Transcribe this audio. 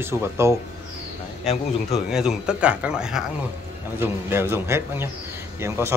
Và Tô. Đấy, em cũng dùng thử, em dùng tất cả các loại hãng luôn, em dùng đều dùng hết bác nhé. Thì em có so.